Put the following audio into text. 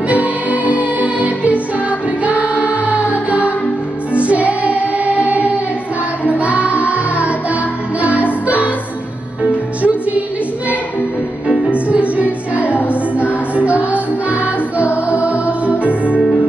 My, pierwsza brygada, strzelecka gromada, na stos rzuciliśmy swój życia los, na stos, na stos.